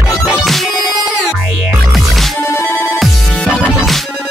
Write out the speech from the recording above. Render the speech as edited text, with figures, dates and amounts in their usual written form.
(no speech)